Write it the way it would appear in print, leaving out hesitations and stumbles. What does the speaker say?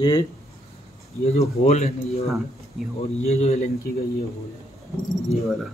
ये जो होल है ना, ये वाला, और ये जो एलेंकी का ये होल है, ये वाला।